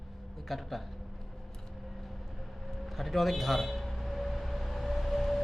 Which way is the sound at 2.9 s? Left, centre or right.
Centre.